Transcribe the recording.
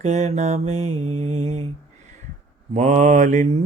മാലിന്യ.